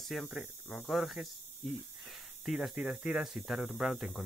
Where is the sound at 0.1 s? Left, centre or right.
Centre.